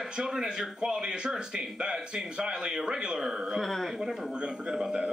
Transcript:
Children as your quality assurance team. That seems highly irregular. Okay, whatever, we're going to forget about that.